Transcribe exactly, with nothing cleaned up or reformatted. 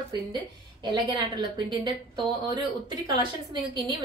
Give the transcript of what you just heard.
Print, elegant ആയിട്ടുള്ള പ്രിന്റിന്റെ ഒരു ഒത്തിരി കളക്ഷൻസ് നിങ്ങൾക്ക് ഇനിയും.